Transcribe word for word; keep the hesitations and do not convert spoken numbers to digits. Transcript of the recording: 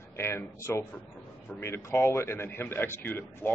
And so for, for, for me to call it and then him to execute it flawlessly.